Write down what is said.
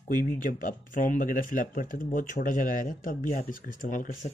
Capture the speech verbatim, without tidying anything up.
कोई भी जब आप फॉर्म वगैरह फिलअप करते हैं तो बहुत छोटा जगह रहता है, तब भी आप इसको इस्तेमाल कर सकते हैं।